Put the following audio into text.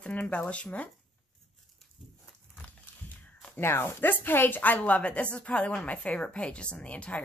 An embellishment. Now, this page, I love it. This is probably one of my favorite pages in the entire